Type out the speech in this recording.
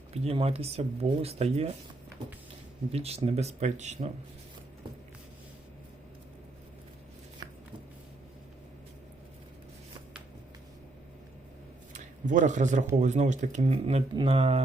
Підіймайтеся, бо стає більш небезпечно. Ворог розраховує знову ж таки на